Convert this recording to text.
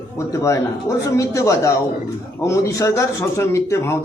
করতে পারে না। ওর সব মিথ্যে কথা। ও মোদী সরকার সবসময় মিথ্যে ভাঁওতা।